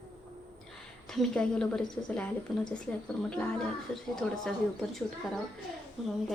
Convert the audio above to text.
तर मी काय केलं, बरेच दिवस झाले आले पण नव्हते स्लॅबवर. म्हटलं आले तर थोडासा व्ह्यू पण शूट करावं म्हणून मी काय.